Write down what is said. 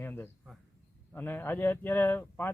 અંદર. અને આજે અત્યારે 5.